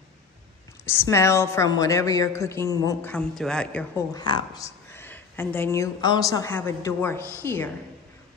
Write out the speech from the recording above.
Smell from whatever you're cooking won't come throughout your whole house. And then you also have a door here.